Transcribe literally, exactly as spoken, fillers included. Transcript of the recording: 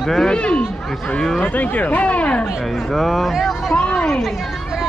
Three. Here's for you. Oh, thank you. Four. There you go. Five.